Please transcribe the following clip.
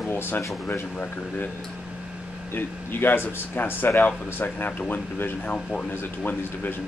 Central Division record. You guys have kind of set out for the second half to win the division. How important is it to win these division